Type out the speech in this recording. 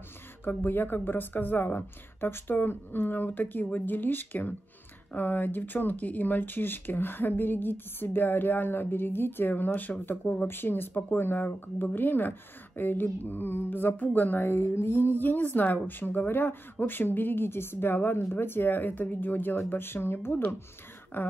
Как бы я как бы рассказала. Так что вот такие вот делишки. Девчонки и мальчишки, берегите себя, реально берегите в наше вот такое вообще неспокойное как бы время, или запуганное, я не знаю, в общем говоря. В общем, берегите себя. Ладно, давайте я это видео делать большим не буду.